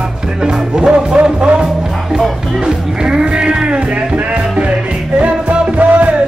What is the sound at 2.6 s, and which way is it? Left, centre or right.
Music, centre.